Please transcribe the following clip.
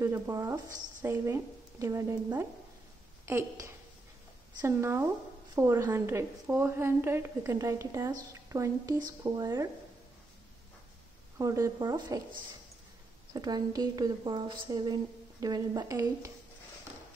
To the power of 7 divided by 8. So now 400 we can write it as 20 square whole to the power of x. So 20 to the power of 7 divided by 8.